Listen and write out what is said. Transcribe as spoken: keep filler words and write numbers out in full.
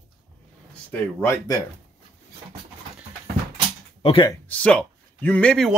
Stay right there. Okay, so you may be